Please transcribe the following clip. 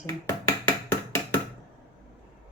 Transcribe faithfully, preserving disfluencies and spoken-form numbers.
છે.